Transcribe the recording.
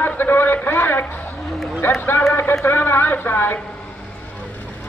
Obstacle and he panics. And Snodgrass gets around the high side.